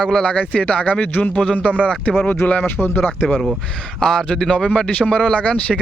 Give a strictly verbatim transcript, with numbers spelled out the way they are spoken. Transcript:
লাগাইছি, এটা আগামী জুন পর্যন্ত আমরা রাখতে পারবো, জুলাই মাস পর্যন্ত রাখতে পারবো। আর যদি নভেম্বর ডিসেম্বরেও লাগান, সেক্ষেত্রে।